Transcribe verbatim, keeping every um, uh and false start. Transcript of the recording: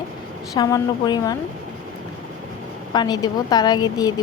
সামান্য পরিমাণ পানি দেব। তার আগে দিয়ে দিব।